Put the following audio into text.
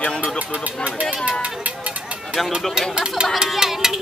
Yang duduk-duduk mana? Yang duduk ya. Bakso bahagia ya.